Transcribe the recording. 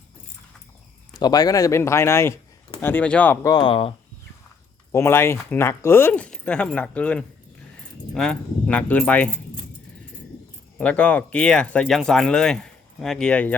ต่อไปก็น่าจะเป็นภายในนะที่ไม่ชอบก็ พวงมาลัยหนักเกินนะครับหนักเกิน นะหนักเกินไป แล้วก็เกียร์ยังสั่นเลยนะเกียร์